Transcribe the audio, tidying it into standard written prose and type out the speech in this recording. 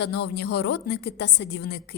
Шановні городники та садівники.